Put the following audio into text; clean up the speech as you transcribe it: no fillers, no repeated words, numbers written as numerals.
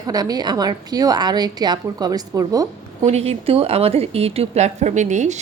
এখন আমি আমার প্রিয় আরও একটি আপুর কমেন্টস পড়ব। উনি কিন্তু আমাদের ইউটিউব প্ল্যাটফর্মে নেই।